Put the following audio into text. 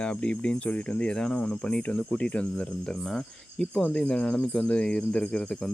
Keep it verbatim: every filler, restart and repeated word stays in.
அப்படி இப்படின்னு சொல்லிட்டு வந்து எதானா ஒன்று பண்ணிட்டு வந்து கூட்டிகிட்டு வந்துருந்தேன்னா இப்போ வந்து இந்த நிலைமைக்கு வந்து இருந்திருக்கிறதுக்கு வந்து.